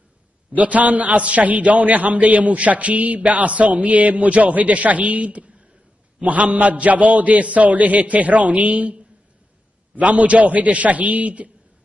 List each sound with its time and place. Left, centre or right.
0.5 s a man's voice: right